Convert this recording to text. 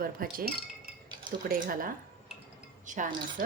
बर्फाचे तुकडे घाला छान असं.